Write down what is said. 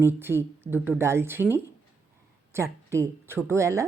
নিচ্ছি দুটো ডালচিনি, 4টে ছোটো এলাচ।